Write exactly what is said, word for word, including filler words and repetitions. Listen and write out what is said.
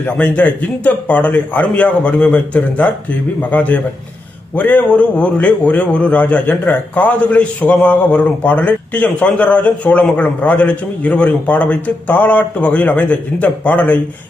அமைந்த இந்த பாடலை அருமையாக வடிவமைத்திருந்தார் கே வி மகாதேவன். ஒரே ஒரு ஊரிலே ஒரே ஒரு ராஜா என்ற காதுகளை சுகமாக வருடும் பாடலை டி எம் சௌந்தரராஜன், சோழமங்கலம் ராஜலட்சுமி இருவரையும் பாட வைத்து தாலாட்டு வகையில் அமைந்த இந்த பாடலை.